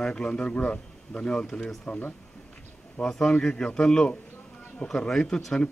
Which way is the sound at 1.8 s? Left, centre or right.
Left.